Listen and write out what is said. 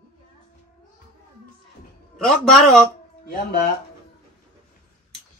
Rok barok. Ya, Mbak.